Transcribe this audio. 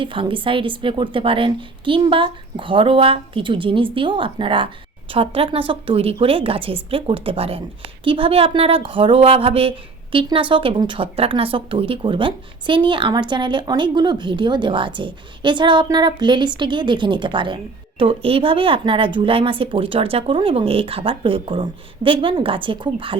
Fungicide spray করতে পারেন, কিংবা ঘরোয়া কিছু জিনিস দিয়েও আপনারা ছত্রাকনাশক তৈরি করে গাছে স্প্রে করতে পারেন। কিভাবে আপনারা ঘরোয়াভাবে কীটনাশক এবং ছত্রাকনাশক তৈরি করবেন সে নিয়ে আমার চ্যানেলে অনেকগুলো ভিডিও দেওয়া আছে। এছাড়াও আপনারা প্লেলিস্টে গিয়ে দেখে নিতে পারেন। তো এইভাবে আপনারা জুলাই মাসে পরিচর্যা করুন এবং এই খাবার প্রয়োগ করুন, দেখবেন গাছে খুব ভালো।